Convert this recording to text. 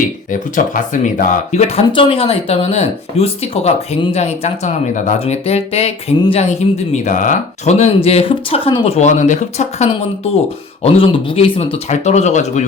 네, 붙여봤습니다. 이걸 단점이 하나 있다면은 이 스티커가 굉장히 짱짱합니다. 나중에 뗄 때 굉장히 힘듭니다. 저는 이제 흡착하는 거 좋아하는데 흡착하는 건 또 어느 정도 무게 있으면 또 잘 떨어져가지고.